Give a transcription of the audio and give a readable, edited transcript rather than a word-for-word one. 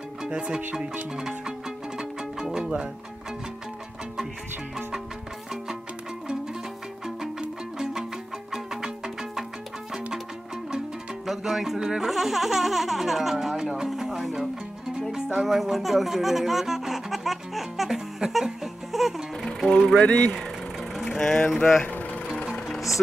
That's actually cheese. All that is cheese. Not going to the river? Yeah, I know, I know. Next time I won't go to the river. All ready, and